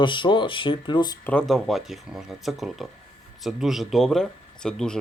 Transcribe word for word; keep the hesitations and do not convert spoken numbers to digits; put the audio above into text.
Що, ще й плюс продавати їх можна. Це круто. Це дуже добре, це дуже.